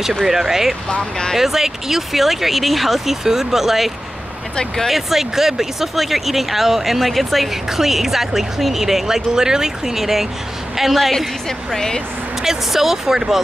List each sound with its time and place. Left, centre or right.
0.2 s speech: centre
0.8 s speech: left
1.4 s a woman's voice: centre
12.4 s speech: centre